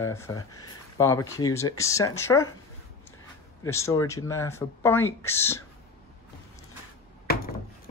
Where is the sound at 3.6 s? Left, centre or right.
Centre.